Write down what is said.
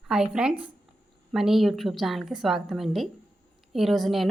Hi friends, money YouTube ఛానల్కి స్వాగతం అండి. ఈరోజు నేను